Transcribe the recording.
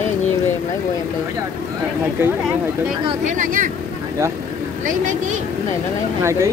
Nhiêu đi em lấy của em đi. 2 kg, 2 kg. Để ngờ thế này nha. Dạ. Lấy mấy ký? Cái này nó lấy 2 kg.